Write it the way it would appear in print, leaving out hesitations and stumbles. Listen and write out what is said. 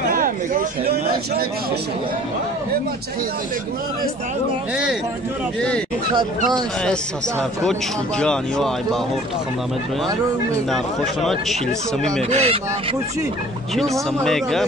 Сасарко чуҷаан ё ай баҳор тухм намедроянд, нархошона 40 сумӣ мега, 40 сум мега.